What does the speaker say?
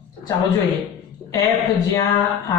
ચાલો જોઈએ. F જ્યાં.